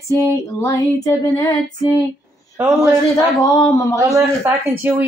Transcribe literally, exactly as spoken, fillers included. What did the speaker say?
الله يتا بناتي. الله يضربهم. الله يقطعك انت.